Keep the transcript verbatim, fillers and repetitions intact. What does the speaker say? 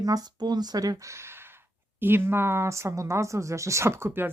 На спонсорів, і на саму назву "Зв'яжи шапку п'ять.